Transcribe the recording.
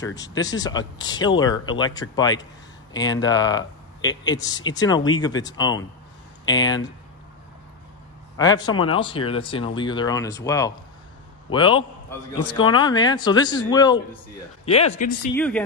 This is a killer electric bike, and it's in a league of its own. And I have someone else here that's in a league of their own as well. Will, what's going on, man? So this is Will. Good to see you. Yeah, it's good to see you again.